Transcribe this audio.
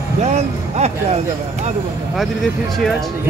Gel. Heh, geldi be. Hadi bakalım. Hadi bir de şey aç.